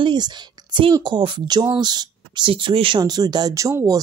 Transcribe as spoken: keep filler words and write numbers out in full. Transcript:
Least think of John's situation too, that John was.